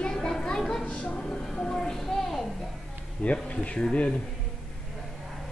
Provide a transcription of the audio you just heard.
Yeah, that guy got shot in the forehead. Yep, he sure did.